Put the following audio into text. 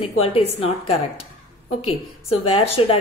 Inequality is not correct. Okay, so where should I